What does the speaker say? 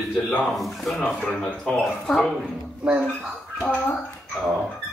Lite lamporna på den här takkronan. Men pappa. Ja.